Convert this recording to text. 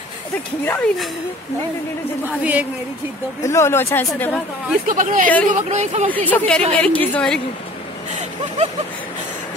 अच्छा खीरा भी ले लो ले लो ले लो भाभी, एक मेरी खींच दो। लो लो, अच्छा ऐसे देखो, इसको पकड़ो, इसको पकड़ो, एक हम सब कह रही मेरी खींच दो, मेरी खींच।